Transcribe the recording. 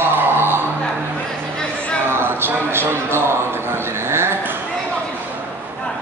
さあ、チョンチョンドーンって感じね。